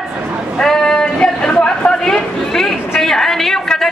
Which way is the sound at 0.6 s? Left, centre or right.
Centre.